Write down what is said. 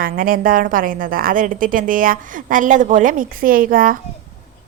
അങ്ങനെ എന്താണ് പറയുന്നത്, അതെടുത്തിട്ട് എന്ത് ചെയ്യുക, നല്ലതുപോലെ മിക്സ് ചെയ്യുക.